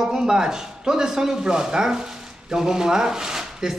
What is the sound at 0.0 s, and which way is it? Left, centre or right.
A man's voice, centre.